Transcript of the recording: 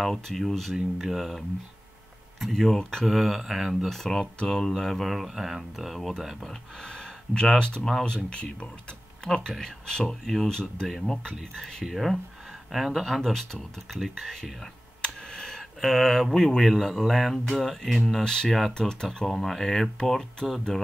Using yoke and throttle lever and whatever, just mouse and keyboard. Okay, so use demo, click here, and understood, click here. We will land in Seattle Tacoma Airport. The